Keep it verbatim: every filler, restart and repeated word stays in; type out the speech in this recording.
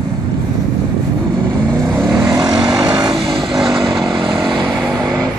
(no speech)